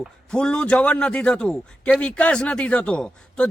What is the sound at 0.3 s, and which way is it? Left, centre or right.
A man's voice, centre.